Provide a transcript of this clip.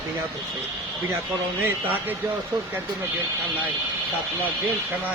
বিনা দোষে বিনা করণে তাহাকে যশোর ক্যান্টনমেন্ট জেলখানায়, সাতমা জেলখানায়।